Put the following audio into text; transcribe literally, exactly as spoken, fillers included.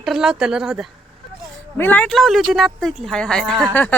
तर लावताला राहू द्या. मी लाईट लावली होती ना आत्ता इथली. हाय हाय.